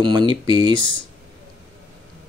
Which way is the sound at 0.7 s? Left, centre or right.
Right.